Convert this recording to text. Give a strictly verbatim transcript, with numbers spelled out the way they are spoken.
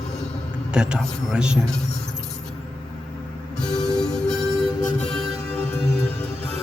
Delta Production.